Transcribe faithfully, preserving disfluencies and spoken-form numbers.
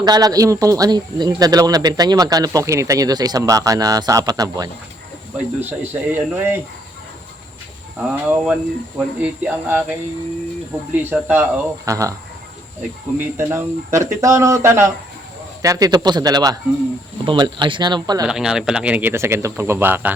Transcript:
Pag-aalaga, yung pong ano, yung dalawang nabenta niyo, magkano pong kinita niyo doon sa isang baka na sa apat na buwan? Bay doon sa isa eh, ano eh. Ah, one, one eighty ang aking hubli sa tao. Aha. Ay kumita ng thirty ano, tanaw. thirty-two po sa dalawa. Mm. Aba, mal- ayos nga naman pala. Malaki nga rin pala kinikita sa ganitong pagbabaka.